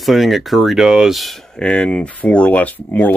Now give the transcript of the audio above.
Thing that Currie does, and more or less